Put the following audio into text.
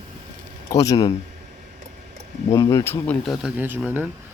꺼주는, 몸을 충분히 따뜻하게 해주면은.